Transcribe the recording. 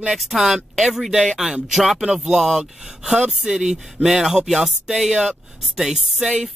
Next time. Every day I am dropping a vlog. Hub City, man, I hope y'all stay up, stay safe.